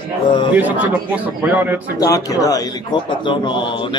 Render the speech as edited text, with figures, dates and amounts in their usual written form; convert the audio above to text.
Dizat se na posao, ko ja recimo. Tak je, da, ili kopat ono.